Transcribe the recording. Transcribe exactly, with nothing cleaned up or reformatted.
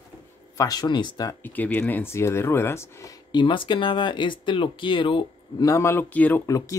Fashionista y que viene en silla de ruedas. Y más que nada este lo quiero, nada más lo quiero, lo quise.